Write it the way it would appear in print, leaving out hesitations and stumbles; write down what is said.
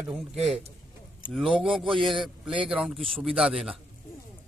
ढूंढ के लोगों को ये प्ले ग्राउंड की सुविधा देना।